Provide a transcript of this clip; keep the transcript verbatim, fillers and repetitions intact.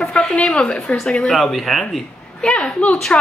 I forgot the name of it for a second there. That'll be handy. Yeah, a little try.